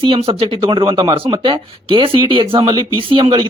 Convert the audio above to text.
Subject ತಗೊಂಡಿರುವಂತಹ marks ಮತ್ತೆ KCET exam ಅಲ್ಲಿ PCM ಗಳಿಗೆ.